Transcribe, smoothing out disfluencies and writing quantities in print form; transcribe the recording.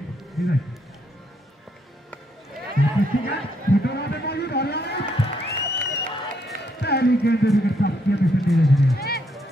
नीरज अच्छी गेंद, फील्डर वहां पे मौजूद और पहली गेंद पे विकेट प्राप्त किया मिस्टर नीरज ने।